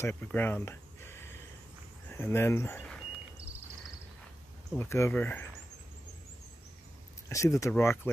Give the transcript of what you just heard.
Type of ground. And then look over. I see that the rock